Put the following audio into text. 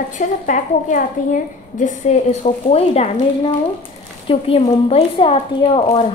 अच्छे से पैक होके आती हैं, जिससे इसको कोई डैमेज ना हो, क्योंकि ये मुंबई से आती है और।